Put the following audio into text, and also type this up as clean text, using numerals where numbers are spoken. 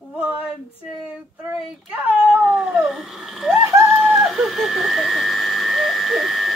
1, 2, 3, go! Woohoo!